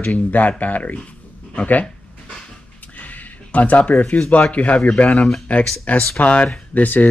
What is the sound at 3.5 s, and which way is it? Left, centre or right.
Speech, left.